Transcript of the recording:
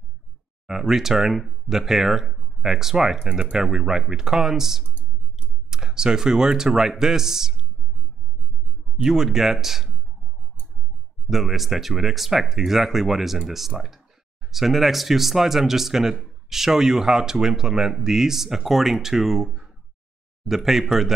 return the pair xy, and the pair we write with cons. So if we were to write this, you would get the list that you would expect, exactly what is in this slide. So in the next few slides, I'm just going to show you how to implement these according to the paper.